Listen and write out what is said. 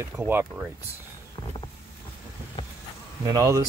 It cooperates. And then all this